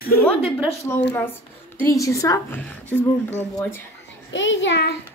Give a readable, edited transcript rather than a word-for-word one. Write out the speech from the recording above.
Вот и прошло у нас 3 часа. Сейчас будем пробовать. И я.